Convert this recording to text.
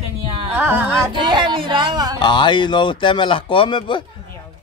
Ah, así se miraba. Ay, no, usted me las come, pues.